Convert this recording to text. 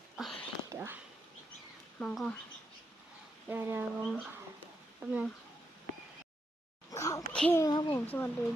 เดี๋ยว มองก่อน เดี๋ยวผม แป๊บนึง โอเคครับผมสวัสดี